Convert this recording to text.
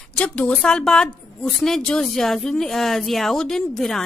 जब 2 साल बाद उसने जो जियाउद्दीन।